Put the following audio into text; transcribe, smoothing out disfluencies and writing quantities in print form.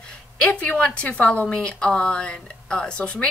If you want to follow me on social media,